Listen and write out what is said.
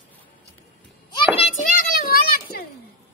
एकटा छिया गेलै, भोला चल।